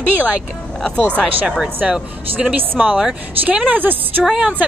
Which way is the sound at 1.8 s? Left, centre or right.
Centre.